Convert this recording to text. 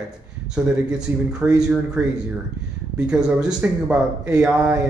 So that it gets even crazier and crazier. Because I was just thinking about AI.